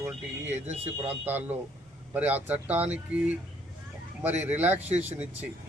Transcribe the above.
ఈ ఏజెన్సీ ప్రాంతాల్లో మరి ఆ చట్టానికి మరి రిలాక్సేషన్ ఇచ్చి.